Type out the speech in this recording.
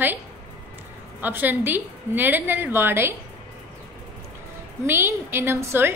Option D நெடுநல் வாடை. மீன் என்னும் சொல்